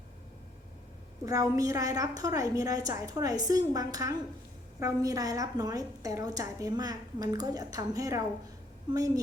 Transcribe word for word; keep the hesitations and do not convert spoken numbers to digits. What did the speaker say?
เรามีรายรับเท่าไหร่มีรายจ่ายเท่าไหร่ ซึ่งบางครั้งเรามีรายรับน้อย แต่เราจ่ายไปมาก มันก็จะทำให้เราไม่มี